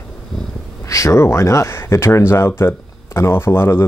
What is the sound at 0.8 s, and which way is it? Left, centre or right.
Speech, left.